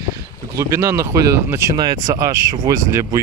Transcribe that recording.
Глубина начинается аж возле.